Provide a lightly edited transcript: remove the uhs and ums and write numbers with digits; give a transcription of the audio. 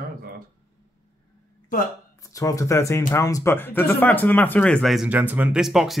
Charizard. But 12 to £13. But the fact of the matter is, ladies and gentlemen, this box